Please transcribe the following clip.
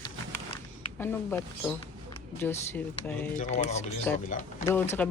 Ano ba to? Joseph Diyan ka wala kabila sa kabila. Doon sa kabila.